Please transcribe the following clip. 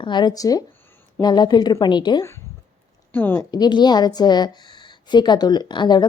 அரைச்சி நல்லா ஃபில்ட்ரு பண்ணிவிட்டு வீட்லேயே அரைச்ச சீக்காத்தூள் அதோட.